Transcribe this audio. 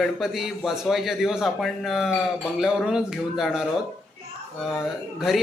गणपती बसवायच्या दिवस आपण बंगल्यावरूनच घेऊन जाणार आहोत. घरी.